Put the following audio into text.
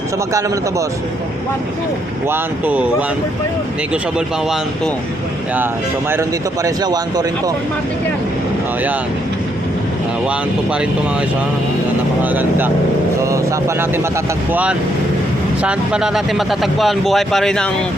So magkano mo na to, boss? 1-2. 1 2 1. Negotiable pa 1 2. Yan. So mayroon dito pare siya 1 2 rin to. Automatic yan. Oh, yan. 1 2 pa rin to mga isa. Yan, napakaganda. So saan pa natin matatagpuan? Saan pa natin matatagpuan? Buhay pa rin ang